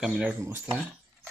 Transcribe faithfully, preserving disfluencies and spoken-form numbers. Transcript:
Ficar melhor pra mostrar.